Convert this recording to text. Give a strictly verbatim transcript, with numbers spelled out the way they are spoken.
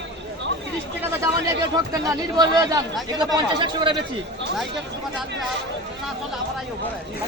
তিরিশ টাকা জামা নিয়ে কেউ ঠকবেন না, নির্ভয় হয়ে যান। এগুলো পঞ্চাশ একশো করে বেশি।